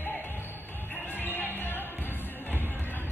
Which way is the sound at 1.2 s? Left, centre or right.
Left.